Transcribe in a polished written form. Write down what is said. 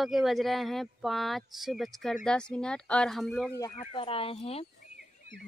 के बज रहे हैं 5:10 और हम लोग यहाँ पर आए हैं।